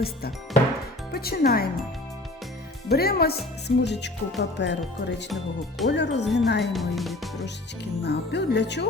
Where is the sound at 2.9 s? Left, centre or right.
Left.